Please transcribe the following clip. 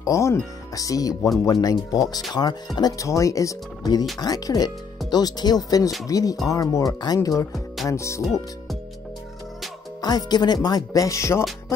On a C119 boxcar, and the toy is really accurate. Those tail fins really are more angular and sloped. I've given it my best shot, but